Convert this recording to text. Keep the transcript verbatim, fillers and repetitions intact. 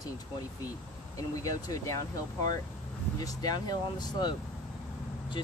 twenty feet, and we go to a downhill part, just downhill on the slope. Just